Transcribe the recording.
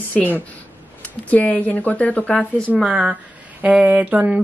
Και γενικότερα το κάθισμα των